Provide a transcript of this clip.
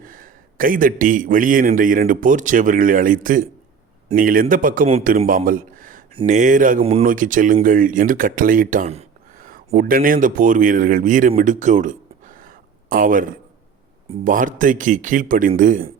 கைதட்டி வெளியே நின்ற 2 போர்ச்சேவர்களை அழைத்து, நீங்கள் எந்த பக்கமும் திரும்பாமல் நேராக முன்னோக்கி செல்லுங்கள் என்று கட்டளையிட்டான். உடனே அந்த போர் வீரர்கள் வீரமிடுக்கோடு அவர் வார்த்தைக்கு கீழ்ப்படிந்து.